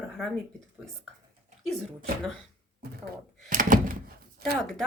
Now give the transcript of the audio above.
Програмі підписка. І зручно. От. Так,